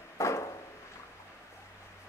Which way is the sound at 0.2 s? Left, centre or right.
Left.